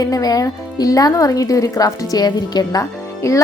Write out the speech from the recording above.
പിന്നെ ഇല്ലയെന്ന് പറഞ്ഞിട്ട് ഒരു ക്രാഫ്റ്റ് ചെയ്യാതിരിക്കേണ്ട. ഉള്ള.